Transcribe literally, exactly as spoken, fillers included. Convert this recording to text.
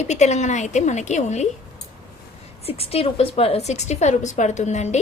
AP Telangana అయితే మనకి only sixty rupees sixty five rupees పడుతుందండి.